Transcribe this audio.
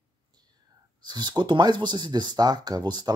Quanto mais você se destaca, você está